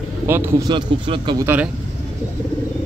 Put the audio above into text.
बहुत खूबसूरत खूबसूरत कबूतर है।